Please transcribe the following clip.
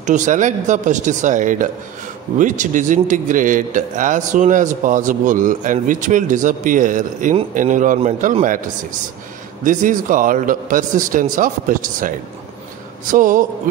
To select the pesticide which disintegrate as soon as possible and which will disappear in environmental matrices. This is called persistence of pesticide. So